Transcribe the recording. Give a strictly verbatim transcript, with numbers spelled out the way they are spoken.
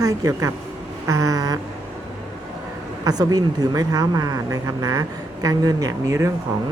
เกี่ยวกับ อัศวินถือไม้เท้ามานะครับนะ การเงินเนี่ยมีเรื่องของ